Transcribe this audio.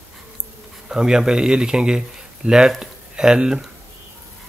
हम यहाँ पे ये लिखेंगे, लेट एल।